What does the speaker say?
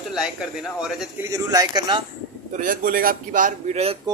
तो लाइक कर देना और रजत के लिए जरूर लाइक करना। तो रजत बोलेगा आपकी बार, रजत को।